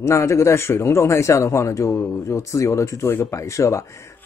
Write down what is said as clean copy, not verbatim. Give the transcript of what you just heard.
那这个在水龙状态下的话呢，就自由的去做一个摆设吧。